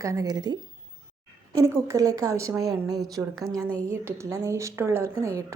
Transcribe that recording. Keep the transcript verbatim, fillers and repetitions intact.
കരുതി. ഇനി കുക്കറിലേക്ക് ആവശ്യമായ എണ്ണ ഒഴിച്ചു കൊടുക്കാം. ഞാൻ നെയ്യ് ഇട്ടിട്ടില്ല, നെയ്യ് ഇഷ്ടമുള്ളവർക്ക് നെയ്യ് ഇട്ട്.